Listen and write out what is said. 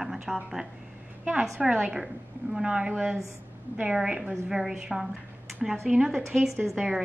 Much off, but yeah, I swear, like when I was there, it was very strong. Yeah, so you know the taste is there.